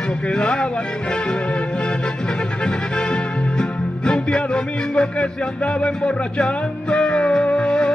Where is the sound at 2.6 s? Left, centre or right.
Centre.